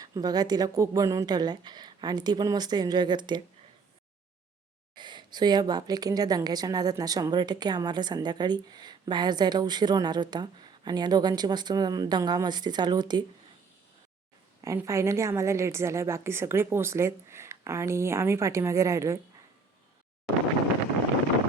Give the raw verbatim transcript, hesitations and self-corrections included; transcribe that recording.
बघा, तिला कुक बनवून ठेवला आहे आणि ती पण मस्त एन्जॉय करते. सो या बापलेकींच्या दंग्याच्या नादात ना शंभर टक्के आम्हाला संध्याकाळी बाहेर जायला उशीर होणार होता आणि या दोघांची मस्त दंगामस्ती चालू होती. अँड फायनली आम्हाला लेट झाला आहे, बाकी सगळे पोहोचलेत आणि आम्ही पाठीमागे राहिलो आहे.